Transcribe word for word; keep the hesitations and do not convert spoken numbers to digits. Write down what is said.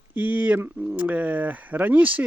І е, раніше.